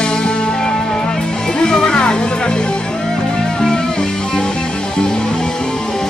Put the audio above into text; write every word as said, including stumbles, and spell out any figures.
ご苦労様。